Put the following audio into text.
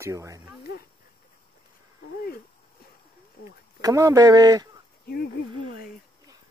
Doing? Come on, baby. You're a good boy.